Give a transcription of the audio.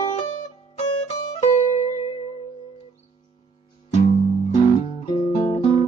(no speech)